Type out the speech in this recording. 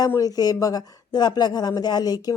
त्यामुळे ते बघा, जर आपल्या घरामध्ये आले किंवा.